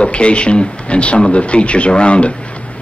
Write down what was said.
Location and some of the features around it.